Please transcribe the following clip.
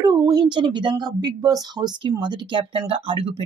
ఊహించని విధంగా big boss హౌస్కి మొదటి కెప్టెన్గా అడుగు.